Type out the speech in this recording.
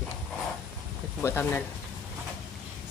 Aku buat thumbnail.